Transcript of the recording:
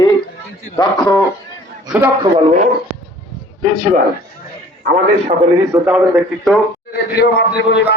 দক্ষ সুদক্ষ বলবো প্রিন্সিপাল, আমাদের সকলেরই শ্রদ্ধাভাজন ব্যক্তিত্ব। প্রিয় মাতৃভূমি।